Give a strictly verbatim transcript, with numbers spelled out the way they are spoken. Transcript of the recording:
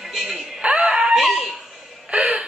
B. B.